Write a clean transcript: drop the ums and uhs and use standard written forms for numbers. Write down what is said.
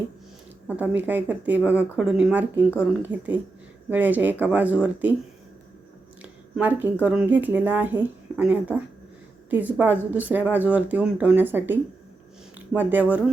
आता मी काय करते बघा, खडूनी मार्किंग करून घेते. गळ्याच्या एका बाजूवरती मार्किंग करून घेतलेलं आहे आणि आता तीच बाजू दुसऱ्या बाजूवरती उमटवण्यासाठी मध्यावरून.